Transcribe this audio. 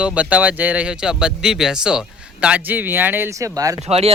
બતાવવા જઈ રહ્યો છું. આ બધી ભેંસો તાજી વિયાણેલ છે. 12 અઠવાડિયા.